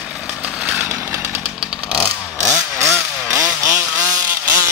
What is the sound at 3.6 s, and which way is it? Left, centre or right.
Vehicle, right.